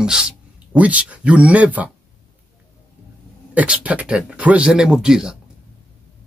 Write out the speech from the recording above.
Which you never expected. Praise the name of Jesus.